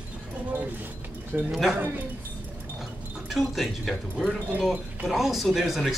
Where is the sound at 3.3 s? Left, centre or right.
Centre.